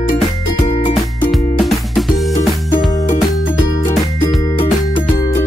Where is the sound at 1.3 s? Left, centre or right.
Centre.